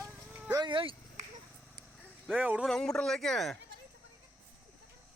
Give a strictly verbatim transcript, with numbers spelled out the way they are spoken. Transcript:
ಏಯ್ ಏಯ್, ಲೇ ಹುಡುಗನ ಹಂಗ್ಬಿಟ್ರಲ್ಲ ಏಕೆ?